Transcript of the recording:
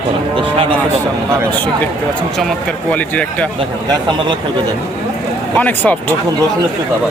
Shirt আছে। দর্শক দেখতে পাচ্ছেন চমৎকার কোয়ালিটির একটা, দেখেন গাছ আমরা খেলবে দেখেন। অনেক সফট। রসুনের চুতা ভাই।